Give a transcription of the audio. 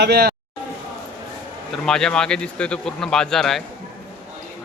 तर माझ्या मागे दिसतोय तो पूर्ण बाजार आहे.